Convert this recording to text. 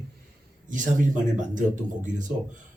2, 3일 만에 만들었던 곡이라서.